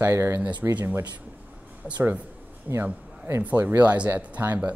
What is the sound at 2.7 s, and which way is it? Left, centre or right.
Speech, right.